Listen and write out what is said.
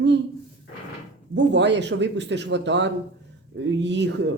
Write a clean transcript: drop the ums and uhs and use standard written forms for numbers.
Ні. Буває, що випустиш в отару їх.